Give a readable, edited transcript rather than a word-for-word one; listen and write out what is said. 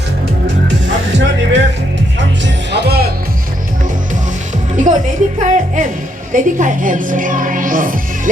3234번. 이거 레디칼 M, 레디칼 M.